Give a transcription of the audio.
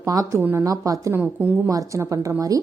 பார்த்து ஒன்றுன்னா பார்த்து நம்ம குங்கும அர்ச்சனை பண்ணுற மாதிரி.